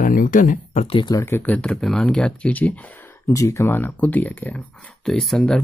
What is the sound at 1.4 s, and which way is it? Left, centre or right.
Speech, centre.